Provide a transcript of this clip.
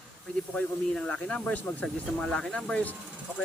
Pwede po kayong humingi ng lucky numbers, mag-suggest ng mga lucky numbers, o kaya